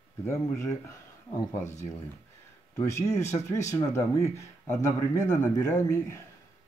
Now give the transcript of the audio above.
Когда мы уже анфас сделаем. То есть и, соответственно, да, мы одновременно набираем и.